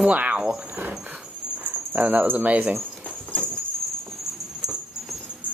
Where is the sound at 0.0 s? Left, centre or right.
Right.